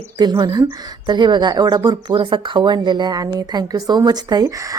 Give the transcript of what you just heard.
टिकतील म्हणून. तर हे बघा, एवढा भरपूर असा खाऊ आणलेला आहे आणि thank you so much ताई.